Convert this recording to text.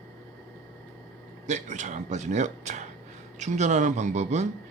네, 잘 안 빠지네요. 자, 충전하는 방법은